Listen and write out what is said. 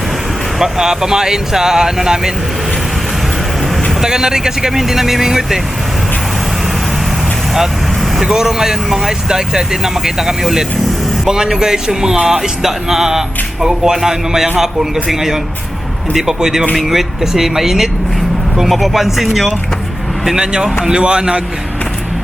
Pamain sa ano namin. Matagal na rin kasi kami hindi namimingwit eh. At siguro ngayon mga isda excited na makita kami ulit. Abangan nyo guys yung mga isda na makukuha namin mamayang hapon kasi ngayon hindi pa pwede mamingwit kasi mainit. Kung mapapansin nyo, tingnan nyo ang liwanag.